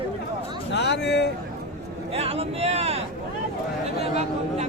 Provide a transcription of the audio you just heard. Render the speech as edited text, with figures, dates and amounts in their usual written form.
না রে।